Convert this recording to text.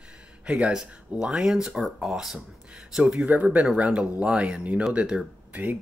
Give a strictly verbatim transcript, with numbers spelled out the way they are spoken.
Hey guys, lions are awesome. So if you've ever been around a lion, you know that they're big.